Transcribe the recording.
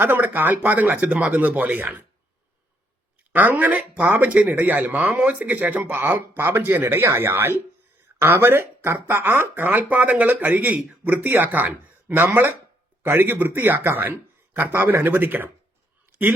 അത് നമ്മുടെ കാൽപാദങ്ങൾ അശുദ്ധമാകുന്നത് പോലെയാണ്. അങ്ങനെ പാപം ചെയ്യാനിടയായാൽ, മാമോദിസയ്ക്ക് ശേഷം പാപം ചെയ്യാനിടയായാൽ അവര് ആ കാൽപാദങ്ങൾ കഴുകി വൃത്തിയാക്കാൻ, നമ്മളെ കഴുകി വൃത്തിയാക്കാൻ കർത്താവിനെ അനുവദിക്കണം.